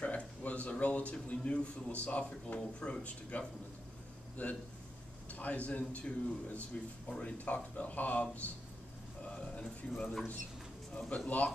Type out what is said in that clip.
Was a relatively new philosophical approach to government that ties into, as we've already talked about, Hobbes and a few others, but Locke.